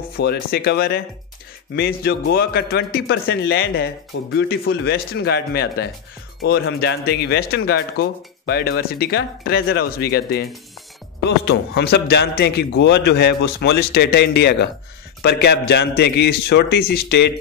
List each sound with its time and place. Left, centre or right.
0.2 s a man's voice: left